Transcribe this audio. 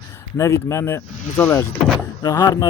Не від мене залежить. Гарна.